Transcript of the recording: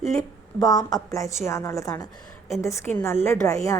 Lip balm apply ചെയ്യുക എന്നുള്ളതാണ്. എന്റെ സ്കിൻ നല്ല ഡ്രൈ ആണ്.